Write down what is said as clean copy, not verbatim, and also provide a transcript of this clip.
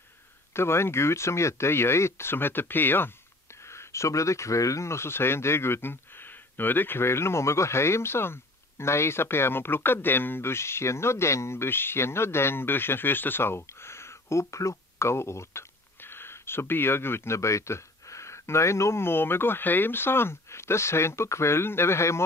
Det var en gut som gjette ei geit som hette Pea. Så ble det kvelden, og så sier en del gutten: «Nå er det kvelden, nå må vi gå heim», sa han. Nei, sa Pea, må plukka den busken og den busken og den busken først, sa hun. Hun plukka og åt. Så bia gutten beite. Nei, nå må vi gå heim, sa han. Det er seint på kvelden, jeg vil heim.